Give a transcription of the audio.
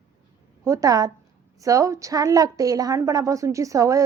होतात. चव छान लागते. लहानपणापासूनची सवय.